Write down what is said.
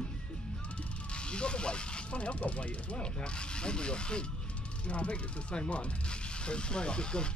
You got the weight. It's funny, I've got weight as well. Yeah. Maybe we got two. No, I think it's the same one. But it's just gone.